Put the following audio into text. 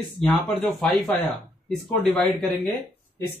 यहाँ पर जो 5 आया इसको डिवाइड करेंगे इस।